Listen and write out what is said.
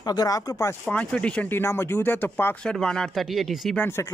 अगर आपके पास 5 feet dish antenna मौजूद है तो पाकसैट 1R30 ATC band.